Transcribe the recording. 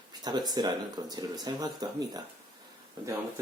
비타백스라는 그런 재료를 사용하기도 합니다. 근데 아무튼.